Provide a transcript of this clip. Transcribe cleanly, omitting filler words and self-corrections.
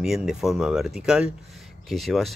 Bien de forma vertical, que se vaya.